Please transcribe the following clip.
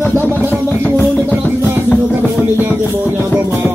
Amatara Burundi.